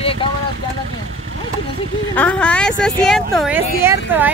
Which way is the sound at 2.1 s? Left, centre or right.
Centre.